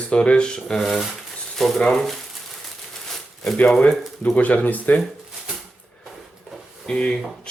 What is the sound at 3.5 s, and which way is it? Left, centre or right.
Speech, left.